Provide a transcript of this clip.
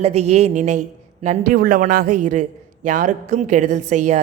நல்லதையே நினை. நன்றி உள்ளவனாக இரு. யாருக்கும் கெடுதல் செய்யாதே.